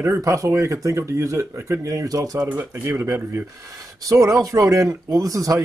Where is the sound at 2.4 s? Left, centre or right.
Right.